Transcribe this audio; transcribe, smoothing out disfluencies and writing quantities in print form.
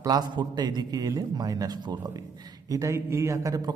Plus ফোরটা এদিকে এলে -4 হবে। এটাই এই আকারে।